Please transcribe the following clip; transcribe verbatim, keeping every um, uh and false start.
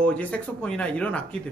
이제 색소폰이나 이런 악기들.